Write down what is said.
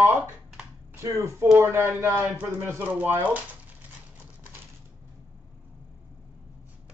To 499 for the Minnesota Wild.